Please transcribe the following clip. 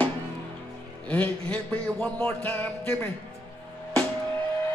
Hit me one more time, Jimmy.